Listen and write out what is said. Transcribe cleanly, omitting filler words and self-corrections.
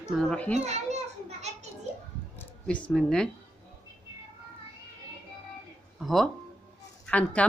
الرحمن الرحيم. بسم الله. اهو هنكمل.